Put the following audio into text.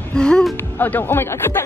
Oh, don't, oh my god, cut that.